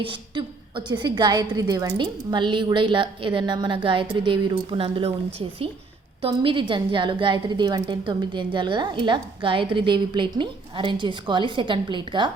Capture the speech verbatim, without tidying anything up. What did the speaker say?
Next వచ్చేసి గాయత్రి దేవి అండి. మళ్ళీ కూడా ఇలా ఏదైనా మన గాయత్రి దేవి రూపును అందులో ఉంచేసి తొమ్మిది జంజాలు, గాయత్రి దేవి అంటే తొమ్మిది జంజాలు కదా, ఇలా గాయత్రి దేవి ప్లేట్ని అరేంజ్ చేసుకోవాలి సెకండ్ ప్లేట్గా.